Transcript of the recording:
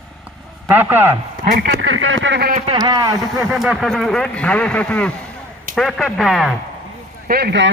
सावकार हलक्यात करतोय. हा डिक्लेरेशन बॉक्ससाठी एक धावेसाठी एकच धाव, एक धाव.